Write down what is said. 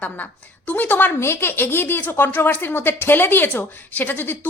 না। তুমি তোমার মেয়েকে এগিয়ে দিয়েছো, কন্ট্রোভার্সির মধ্যে ঠেলে দিয়েছো, সেটা যদি